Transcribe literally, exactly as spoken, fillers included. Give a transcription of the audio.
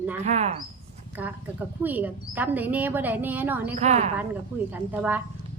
นะ ค่ะ ก็ก็ก็คุยกันจำได้แน่บ่ได้แน่เนาะในความฝันก็คุยกันแต่ว่า